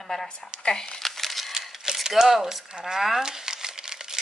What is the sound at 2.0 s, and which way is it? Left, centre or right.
Speech, centre.